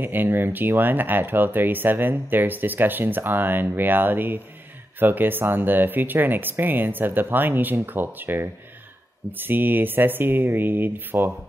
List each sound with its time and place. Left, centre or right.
0.0 s speech: right